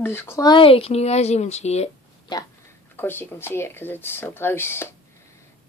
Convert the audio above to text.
This clay, can you guys even see it? Yeah, of course you can see it because it's so close.